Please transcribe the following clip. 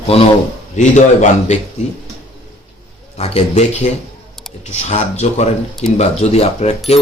কোনো হৃদয়বান ব্যক্তি তাকে দেখে একটু সাহায্য করেন, কিংবা যদি আপনারা কেউ।